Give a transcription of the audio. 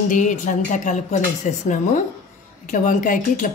ఇట్లా అంతా కలుపుకొని వేసేసినాము. ఇట్లా వంకాయకి ఇట్లా.